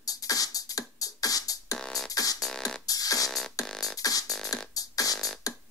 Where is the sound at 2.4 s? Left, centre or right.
Centre.